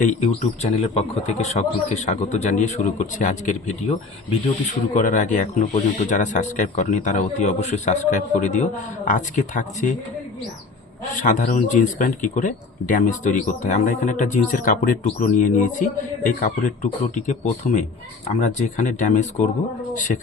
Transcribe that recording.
এই ইউটিউব চ্যানেলের পক্ষ থেকে সকলকে স্বাগত জানিয়ে শুরু করছি আজকের ভিডিও। ভিডিওটি শুরু করার আগে এখনও পর্যন্ত যারা সাবস্ক্রাইব করনি তারা অতি অবশ্যই সাবস্ক্রাইব করে দিও। আজকে থাকছে সাধারণ জিন্স প্যান্ট কি করে ড্যামেজ তৈরি করতে হয়। আমরা এখানে একটা জিন্সের কাপড়ের টুকরো নিয়ে নিয়েছি। এই কাপড়ের টুকরোটিকে প্রথমে আমরা যেখানে ড্যামেজ করব।